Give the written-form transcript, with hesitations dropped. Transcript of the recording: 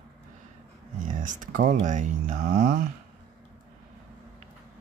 Jest kolejna.